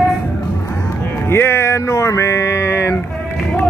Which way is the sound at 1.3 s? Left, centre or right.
Left.